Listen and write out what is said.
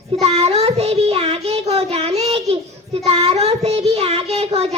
सितारों से भी आगे को जाने की, सितारों से भी आगे को।